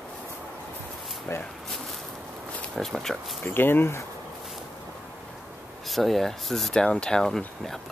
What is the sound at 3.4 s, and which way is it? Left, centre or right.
Speech, left.